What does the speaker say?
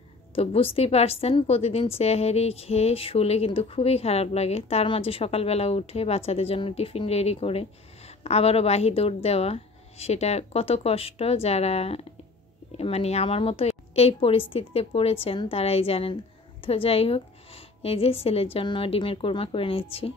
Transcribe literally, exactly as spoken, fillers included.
তো বুঝতেই পারছেন, প্রতিদিন সেহেরি খেয়ে শুলে কিন্তু খুবই খারাপ লাগে। তার মাঝে সকালবেলা উঠে বাচ্চাদের জন্য টিফিন রেডি করে আবারও বাহি দৌড় দেওয়া, সেটা কত কষ্ট। যারা মানে আমার মতো এই পরিস্থিতিতে পড়েছেন তারাই জানেন। তো যাই হোক, এই যে ছেলের জন্য ডিমের কোরমা করে নিচ্ছি।